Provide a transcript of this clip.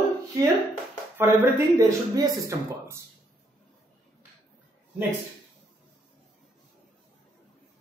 Here for everything there should be a system calls. Next.